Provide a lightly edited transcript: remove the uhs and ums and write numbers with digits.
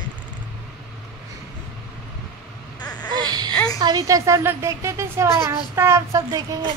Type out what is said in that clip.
अभी तक सब लोग देखते थे सिवाय हंसता है, अब सब देखेंगे।